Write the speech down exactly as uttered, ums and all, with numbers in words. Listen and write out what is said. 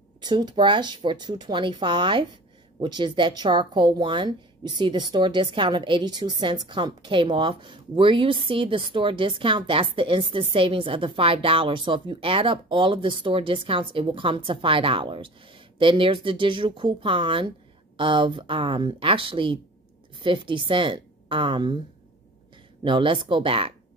Toothbrush for two twenty-five, which is that charcoal one. You see the store discount of eighty-two cents come, came off. Where you see the store discount, that's the instant savings of the five dollars. So if you add up all of the store discounts, it will come to five dollars. Then there's the digital coupon of um, actually fifty cents. Um, no, let's go back.